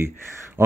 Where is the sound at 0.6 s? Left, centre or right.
Right.